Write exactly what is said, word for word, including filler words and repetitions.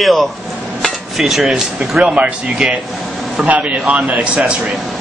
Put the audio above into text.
Real feature is the grill marks you get from having it on the accessory.